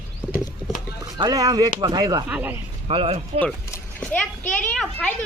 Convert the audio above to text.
હાલે આમ વેચવા ખાઈ. હાલો હાલો. એક કેરીનો ફાયદો.